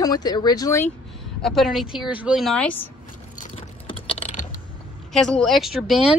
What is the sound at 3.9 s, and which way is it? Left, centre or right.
Typing, left.